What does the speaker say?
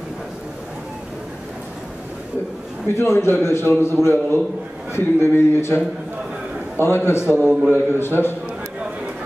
Bütün oyuncu arkadaşlarımızı buraya alalım. Filmde emeği geçen. Ana kastı alalım buraya arkadaşlar.